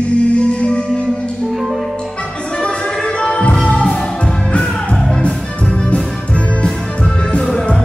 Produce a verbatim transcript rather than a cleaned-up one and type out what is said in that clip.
¡Que se escuche grito!